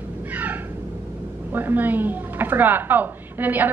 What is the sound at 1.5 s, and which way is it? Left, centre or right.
Speech, right.